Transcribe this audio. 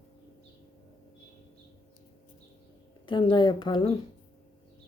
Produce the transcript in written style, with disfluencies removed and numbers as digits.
Bir tane daha yapalım.